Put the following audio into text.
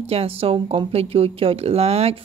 ចាសូមកុំភ្លេចជួយចុច like។